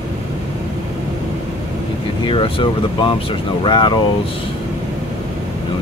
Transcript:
You can hear us over the bumps. There's no rattles, no